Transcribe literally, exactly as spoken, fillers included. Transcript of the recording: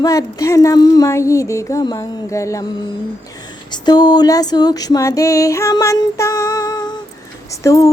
వర్ధనమ్మ ఇదిగ మంగళం. స్థూల సూక్ష్మదేహమంతా స్థూల.